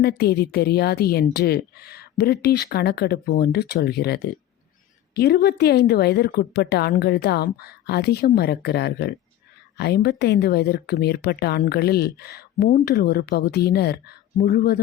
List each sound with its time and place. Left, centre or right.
0.0 s a woman's voice: left